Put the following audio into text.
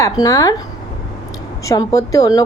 আপনার সম্পত্তি অন্য।